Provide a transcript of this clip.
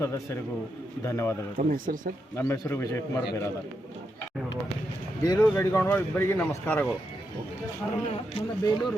ಸದಸ್ಯರಿಗೂ ಧನ್ಯವಾದಗಳು. ತಮ್ಮ ಹೆಸರು ಸರ್? ನಮ್ಮ ಹೆಸರು ವಿಜಯಕುಮಾರ್ ಬಿರಾದಾರ್. ಬೇಲೂರು ಗಡಿಗೊಂಡ ಇಬ್ಬರಿಗೆ ನಮಸ್ಕಾರಗಳು. ನನ್ನ ಬೇಲೂರು.